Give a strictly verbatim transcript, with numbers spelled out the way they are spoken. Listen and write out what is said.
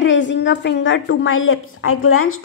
Raising a finger to my lips, I glanced.